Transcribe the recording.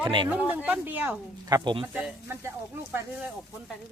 แขนง ลูกหนึ่งต้นเดียว ครับผม มันจะออกลูกไปเรื่อยๆออกผลไปเรื่อย